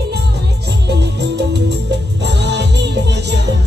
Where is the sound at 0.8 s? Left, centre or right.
Right.